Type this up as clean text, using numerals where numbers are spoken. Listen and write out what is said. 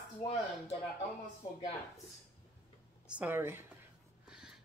One that I almost forgot. Sorry.